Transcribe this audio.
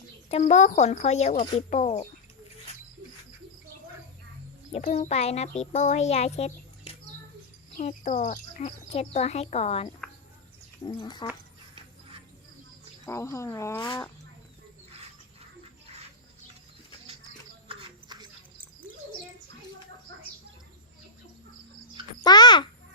จัมโบ้ขนเขาเยอะกว่าปีโป้ อย่าเพิ่งไปนะปีโป้ให้ยายเช็ด ให้ตัวเช็ดตัวให้ก่อน นี่นะครับ ใกล้แห้งแล้ว ตา